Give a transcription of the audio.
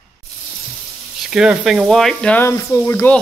Just give everything a wipe down before we go.